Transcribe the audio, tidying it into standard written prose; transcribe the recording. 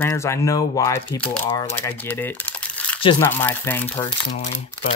Trainers, I know why people are, like, I get it. It's just not my thing personally, but.